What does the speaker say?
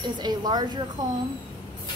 Is a larger comb.